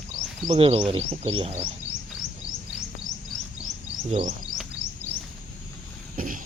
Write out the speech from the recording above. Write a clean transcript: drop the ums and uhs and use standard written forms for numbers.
બગડ્યો વળી, શું કરીએ હવે? જો.